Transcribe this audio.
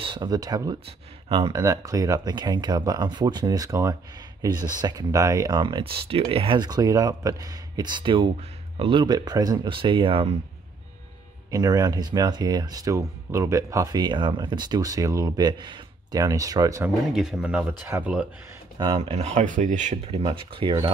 Of the tablets, and that cleared up the canker. But unfortunately, this guy is the second day. It has cleared up, but it's still a little bit present. You'll see in around his mouth here, still a little bit puffy. I can still see a little bit down his throat. So I'm going to give him another tablet, and hopefully this should pretty much clear it up.